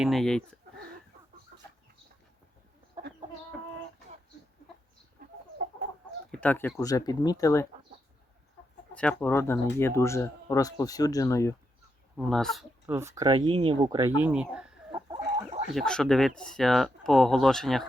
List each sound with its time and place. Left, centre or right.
0.0 s speech: centre
5.2 s chicken: right
6.3 s speech: centre
9.0 s speech: centre
12.1 s speech: centre
12.8 s speech: centre
14.2 s speech: centre
14.9 s chicken: right
15.7 s speech: centre